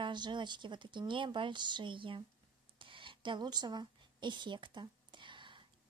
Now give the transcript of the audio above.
Прожилочки вот такие небольшие для лучшего эффекта.